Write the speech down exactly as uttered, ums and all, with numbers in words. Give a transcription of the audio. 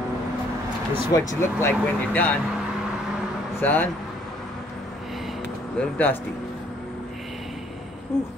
This is what you look like when you're done. Son, a little dusty. Whew.